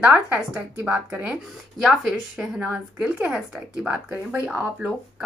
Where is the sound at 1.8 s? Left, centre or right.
Centre.